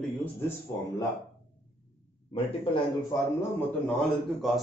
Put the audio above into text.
To use this formula. Multiple angle formula மொத்தம் நாலு இருக்கு. Cos.